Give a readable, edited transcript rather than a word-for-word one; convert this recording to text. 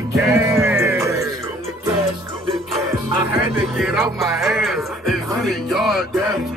Cash. I had to get off my ass and 100-yard dash.